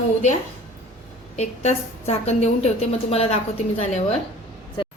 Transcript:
होऊ द्या, एक तास झाकण देऊन ठेवते, मग तुम्हाला दाखवते मी झाल्यावर.